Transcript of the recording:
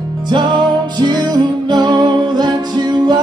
Don't you know that you